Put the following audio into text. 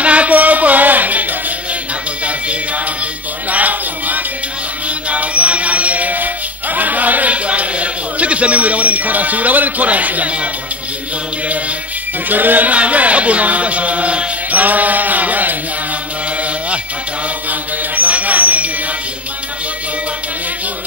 Sikizeni wira wala ni chorus, wira wala ni chorus jamaa. Abuna ngashona.